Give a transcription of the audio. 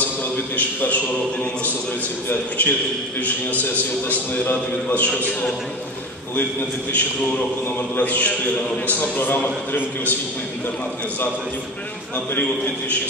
2001 року номер 135, вчитель, рішення сесії обласної ради від 26 липня 2002 року номер 24, обласна програма підтримки освітніх інтернатних закладів на період.